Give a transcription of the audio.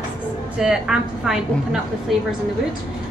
To amplify and open up the flavours in the wood.